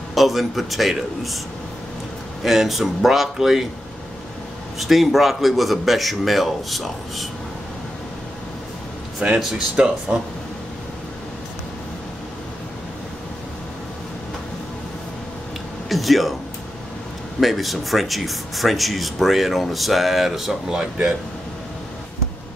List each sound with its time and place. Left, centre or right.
0.1 s speech: centre
2.4 s speech: centre
4.7 s speech: centre
9.2 s speech: centre
15.9 s a sound: centre
17.4 s speech: centre